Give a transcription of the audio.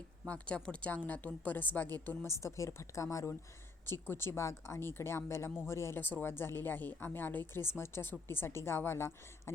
मागच्या पुढच्या अंगणातून परसबागेतून मस्त फेरफटका मारून चिक्कूची बाग आणि इकडे आंब्याला मोहर यायला सुरुवात झालेली आहे. आम्ही आलोय ख्रिसमसच्या सुट्टीसाठी गावाला आणि.